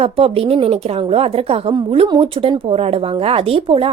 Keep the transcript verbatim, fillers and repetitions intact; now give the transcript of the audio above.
அப்படின்னு நினைக்கிறாங்களோ அதற்காக முழு மூச்சுடன் போராடுவாங்க. அதே போல.